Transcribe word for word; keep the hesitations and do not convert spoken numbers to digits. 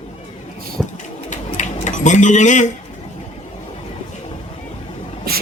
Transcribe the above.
ಬಂಧುಗಳೇ.